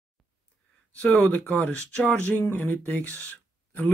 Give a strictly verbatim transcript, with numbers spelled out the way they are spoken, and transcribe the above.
So the car is charging and it takes a